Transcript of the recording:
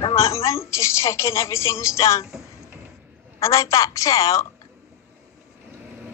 The moment, just checking everything's done. Are they backed out?